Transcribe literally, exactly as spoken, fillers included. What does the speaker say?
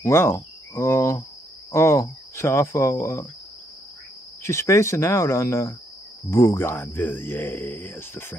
Well, oh, oh, Sappho, uh, she's spacing out on the bougainvillea, as the French.